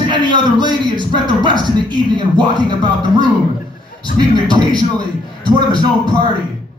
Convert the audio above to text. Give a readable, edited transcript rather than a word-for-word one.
Any other lady and spent the rest of the evening in walking about the room, speaking occasionally to one of his own party.